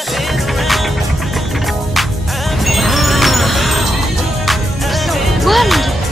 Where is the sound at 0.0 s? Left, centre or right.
Centre.